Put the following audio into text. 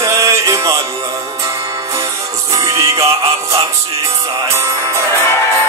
Immer nur Rüdiger Abramczik sein.